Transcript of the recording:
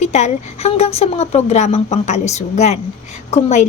Ospital hanggang sa mga programang pangkalusugan. Kung may